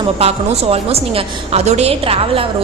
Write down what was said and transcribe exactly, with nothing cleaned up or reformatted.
நம்ம பார்க்கணும். So almost நீங்கள் அதோடயே ட்ராவல் ஆகிற.